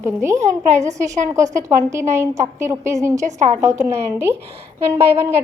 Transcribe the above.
ఉంటుంది. And prices విషయానికి వస్తే 29, 30 రూపీస్ నుంచే స్టార్ట్ అవుతున్నాయండి. And by one get.